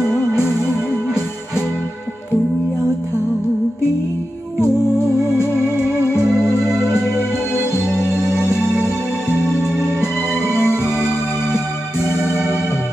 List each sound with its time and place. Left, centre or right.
9.6 s music: left